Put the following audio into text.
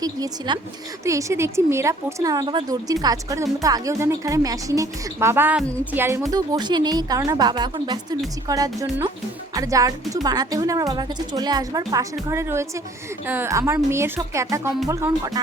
গিয়েছিলাম। তো এসে দেখছি মেয়েরা পড়ছে না, আমার বাবা দর্জির কাজ করে। তোমরা তো আগেও জানো এখানে মেশিনে বাবা চেয়ারের মধ্যেও বসে নেই, কারণ বাবা এখন ব্যস্ত লুচি করার জন্য। আর যার কিছু বানাতে হলে আমার বাবার কাছে চলে আসবার। পাশের ঘরে রয়েছে আমার মেয়ের সব ক্যাতা কম্বল, কারণ।